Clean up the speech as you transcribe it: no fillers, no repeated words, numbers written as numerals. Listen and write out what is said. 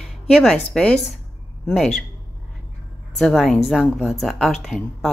Եվ այսպես մեր ձվային զանգվածը արդեն